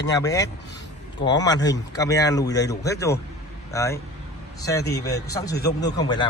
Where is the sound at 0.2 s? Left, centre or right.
Centre.